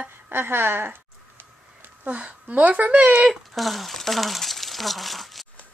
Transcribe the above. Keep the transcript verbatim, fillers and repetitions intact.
Uh-huh. More for me!